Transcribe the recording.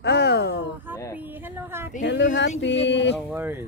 Oh. Happy. Hello, Happy. Hello, Happy. No worries.